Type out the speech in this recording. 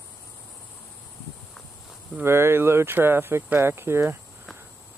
Very low traffic back here.